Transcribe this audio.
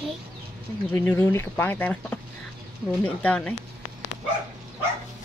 Rinuruni ka pangit. Runi in taon ay.